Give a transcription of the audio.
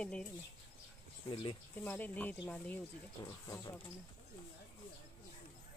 လေး နှစ်လေး။ ဒီမှာလေး လေး၊ ဒီမှာလေးကိုကြည့်လေ။ ဟုတ် ဟုတ်။